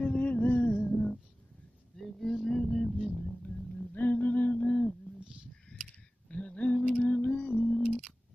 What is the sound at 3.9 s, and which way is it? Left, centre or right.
Music, left.